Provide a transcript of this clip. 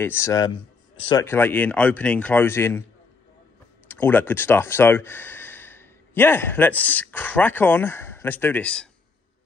It's circulating, opening, closing, all that good stuff. So yeah, let's crack on. Let's do this.